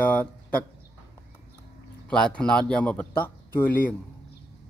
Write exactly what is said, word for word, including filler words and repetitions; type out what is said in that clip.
ទឹកផ្លែត្នោតយកមកបតក់ជួយលាង។